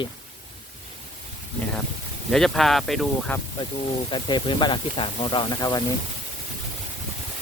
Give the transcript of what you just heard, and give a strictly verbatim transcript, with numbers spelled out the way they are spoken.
นี่ครับ เดี๋ยวจะพาไปดูครับไปดูการเทพื้นบ้านหลังที่สามของเรานะครับ วันนี้